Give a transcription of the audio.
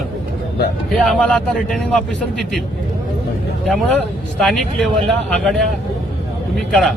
हे आम्हाला आता रिटर्निंग ऑफिसर देतील. त्यामुळं स्थानिक लेवलला आघाड्या तुम्ही करा.